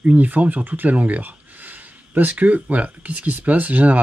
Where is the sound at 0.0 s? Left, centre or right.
Right.